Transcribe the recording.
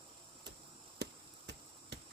(no speech)